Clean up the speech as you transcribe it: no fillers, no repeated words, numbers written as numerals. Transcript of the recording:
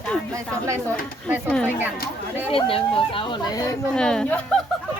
ไลฟ์สด ไลฟ์สด ไลฟ์สดใส่กัน เฮ็ดหยังบ่เช้าเลย งงๆ อยู่